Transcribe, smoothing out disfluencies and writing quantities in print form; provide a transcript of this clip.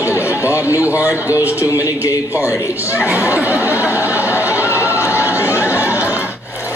The way, Bob Newhart goes to many gay parties.